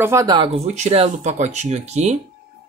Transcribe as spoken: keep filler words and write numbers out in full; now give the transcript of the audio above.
Prova d'água. Vou tirar ela do pacotinho aqui.